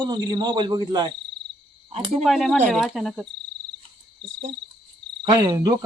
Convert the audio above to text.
बोलून गेली, मोबाईल बघितलाय. दुखायला म्हणले अचानकच. कसं काय? काय डोकं.